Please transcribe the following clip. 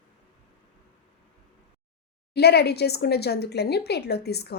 ఇలా రెడీ చేసుకున్న జంతికలన్నీ ప్లేట్లోకి తీసుకోవాలి.